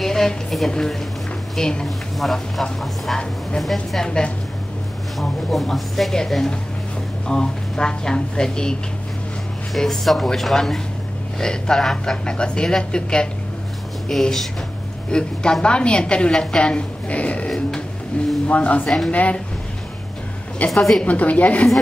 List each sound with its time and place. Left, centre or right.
0.0 s a sound: centre
1.6 s a woman's voice: centre
2.1 s a woman's voice: centre
5.5 s a woman's voice: centre
9.8 s a woman's voice: centre
14.0 s a woman's voice: centre
15.0 s a woman's voice: centre
17.5 s a sound: centre
18.2 s a sound: left
18.5 s a woman's voice: left
20.5 s a woman's voice: left